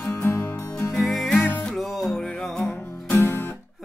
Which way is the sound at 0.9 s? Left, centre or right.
Centre.